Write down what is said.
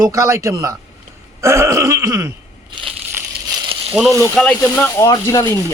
Local item না, কোনো local item না, অরিজিনাল ইন্ডিয়া।